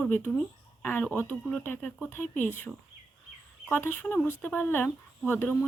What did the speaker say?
করবে তুমি? আর অতগুলো টাকা কোথায় পেয়েছো? কথা শুনে বুঝতে পারলাম ভদ্রমহিলা।